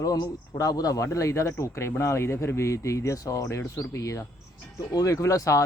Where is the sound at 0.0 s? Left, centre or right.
Left.